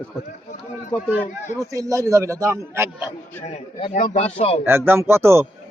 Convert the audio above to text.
কত? কোনো চিল্লাই যাবে না, দাম একদম। একদম 500। একদম কত?